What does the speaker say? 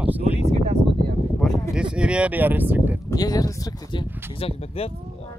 But this area they are restricted. Yeah, they're restricted. Yeah, exactly. But that.